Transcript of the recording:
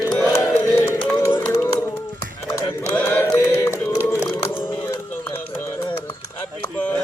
Happy.